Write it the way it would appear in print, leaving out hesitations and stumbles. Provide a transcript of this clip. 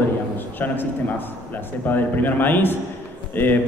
Digamos, ya no existe más la cepa del primer maíz.